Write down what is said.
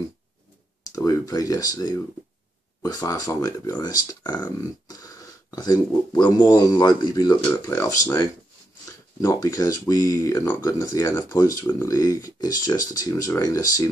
The way we played yesterday, we're far from it, to be honest. I think we'll more than likely be looking at playoffs now. Not because we are not good enough to get enough points to win the league, it's just the teams around us seem